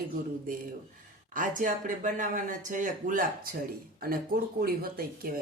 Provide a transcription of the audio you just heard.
ગુરુદેવ. આજે આપણે બનાવવાના છે ગુલાબ છડી અને કુડકુડી હોતે કહેવાય.